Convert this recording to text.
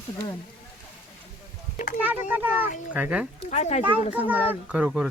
काय काय? काय खायचं तुला सांग मला आधी. करू करू.